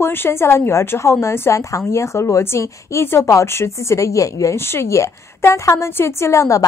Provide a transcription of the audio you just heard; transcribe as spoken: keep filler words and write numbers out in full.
婚生下了女儿之后呢，虽然唐嫣和罗晋依旧保持自己的演员事业，但他们却尽量的把。